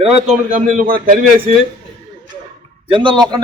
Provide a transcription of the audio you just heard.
29 కంపెనీలు కూడా తరిమేసి జిందల్.